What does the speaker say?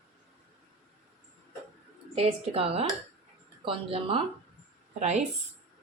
டேஸ்ட்டுக்காக கொஞ்சமாக ரைஸ்.